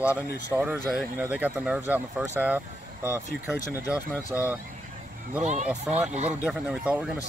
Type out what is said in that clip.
A lot of new starters. They got the nerves out in the first half. A few coaching adjustments, a little front, a little different than we thought we were going to